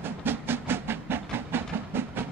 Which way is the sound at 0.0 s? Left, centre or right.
Right.